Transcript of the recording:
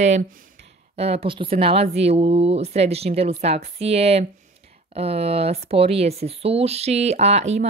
Pošto se nalazi u središnjem delu saksije, sporije se suši, a ima